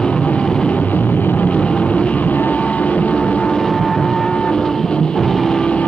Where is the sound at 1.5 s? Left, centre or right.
Left.